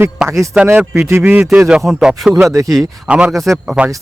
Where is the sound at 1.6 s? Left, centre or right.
Centre.